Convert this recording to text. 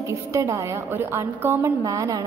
Gifted ആയ ഒരു uncommon മാൻ ആണ്.